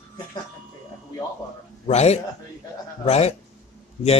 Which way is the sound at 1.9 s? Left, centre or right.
Left.